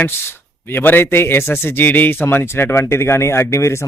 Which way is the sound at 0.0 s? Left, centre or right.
Left.